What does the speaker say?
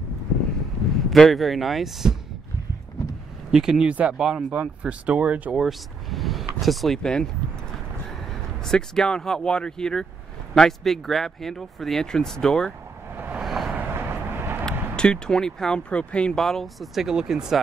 Very, very nice. You can use that bottom bunk for storage or to sleep in. 6-gallon hot water heater. Nice big grab handle for the entrance door. Two 20-pound propane bottles. Let's take a look inside.